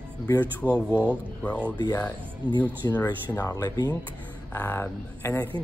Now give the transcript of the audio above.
Virtual world where all the new generation are living. And I think